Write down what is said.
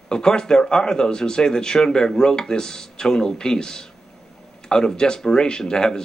Of course, there are those who say that Schoenberg wrote this tonal piece out of desperation to have his